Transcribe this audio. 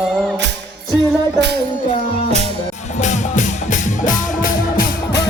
शिलटंका.